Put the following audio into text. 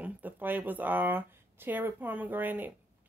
The flavors are cherry pomegranate,